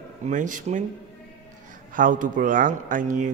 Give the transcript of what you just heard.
Management, how to program a new.